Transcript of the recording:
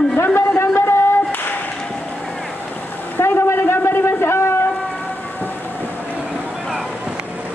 頑張れ頑張れ。最後まで頑張りましょう。